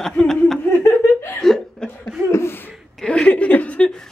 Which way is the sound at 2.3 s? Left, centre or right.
Left.